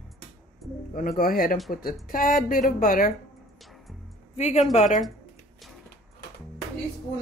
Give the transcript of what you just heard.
I'm gonna go ahead and put a tad bit of butter, vegan butter, teaspoon.